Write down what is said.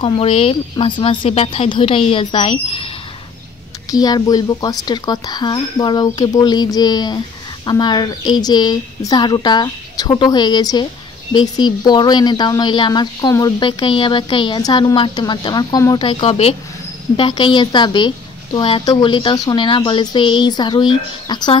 কোমরে মাঝে মাঝে ব্যথায় ধইরাইয়া যায়। কি আর বলবো কষ্টের কথা। বড়বাবুকে বলি যে আমার এই যে ঝাড়ুটা ছোট হয়ে গেছে, বেশি বড় এনে দাও, নইলে আমার কোমর বেঁকাইয়া বেঁকাইয়া ঝাড়ু মারতে মারতে আমার কোমরটাই কবে বেঁকাইয়া যাবে। তো এত বলি তাও শোনে না, বলে যে এই ঝাড়ুই 100।